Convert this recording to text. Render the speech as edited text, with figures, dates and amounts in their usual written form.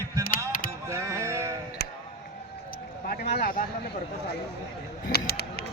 पाठीमागे हात असला नाही फरक.